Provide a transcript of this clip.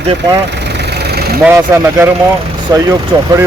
આજે પણ મોડાસા નગરમાં સહયોગ ચોકડી.